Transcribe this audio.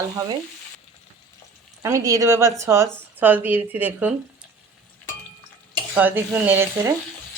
হবে। আমি দিয়ে দেবো এবার সস। সস দিয়ে দিচ্ছি, দেখুন সস দিয়ে একটু নেড়ে চেড়ে।